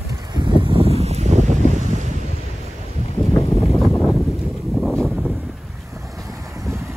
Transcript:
(no speech)